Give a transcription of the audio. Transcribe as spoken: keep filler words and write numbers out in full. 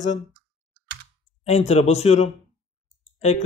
Yazın. Enter'a basıyorum. Ekran.